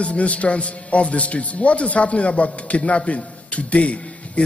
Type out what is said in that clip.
Miscreants off the streets. What is happening about kidnapping today is